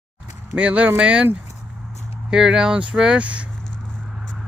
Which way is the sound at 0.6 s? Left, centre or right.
Right.